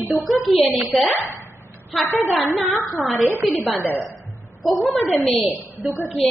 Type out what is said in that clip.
දුක කියන එක හටගන්න ආකාරය පිළිබඳව. කොහොමද මේ දුක කියන